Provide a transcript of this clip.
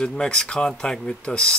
It makes contact with the